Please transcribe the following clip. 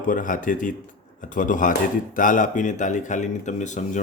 પર હાથેથી અથવા તો હાથેથી તાલ આપીને તાલી ખાલીની તમને સમજણ.